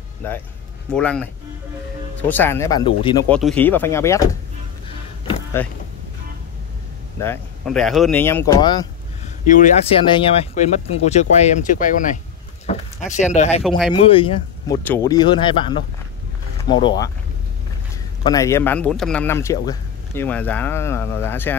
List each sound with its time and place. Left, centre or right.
0.9 s speech: centre
3.3 s speech: centre
5.2 s vehicle: centre
7.2 s speech: centre
9.5 s speech: left
13.6 s speech: centre
13.8 s speech: centre
16.6 s speech: centre
18.2 s speech: centre